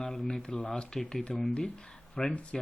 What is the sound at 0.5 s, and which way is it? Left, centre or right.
Speech, left.